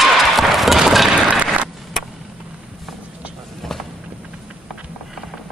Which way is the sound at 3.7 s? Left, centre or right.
Centre.